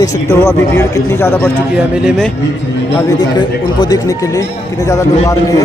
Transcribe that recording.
देख सकते हो अभी भीड़ कितनी ज़्यादा बढ़ चुकी है मेले में। अभी देखिए उनको देखने के लिए कितने ज़्यादा लोग आ रहे हैं।